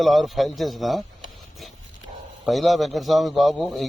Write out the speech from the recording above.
6 file చేసిన పైలా వెంకటస్వామి బాబు.